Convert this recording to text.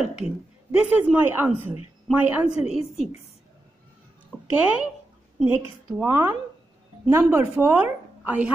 This is my answer. My answer is 6. Okay, next one. Number 4. I